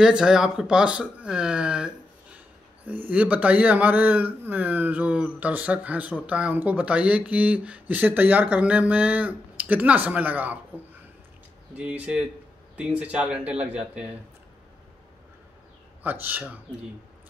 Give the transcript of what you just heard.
Sketch है आपके पास। ये बताइए हमारे जो दर्शक हैं, श्रोता हैं, उनको बताइए कि इसे तैयार करने में कितना समय लगा आपको? जी, इसे 3 से 4 घंटे लग जाते हैं। अच्छा। जी।